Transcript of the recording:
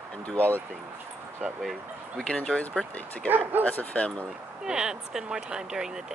and do all the things. So that way we can enjoy his birthday together as a family. Yeah, and spend more time during the day.